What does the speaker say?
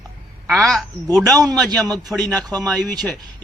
આ ગોડાઉનમાં જ્યાં મગફળી નાખવામાં આવી છે.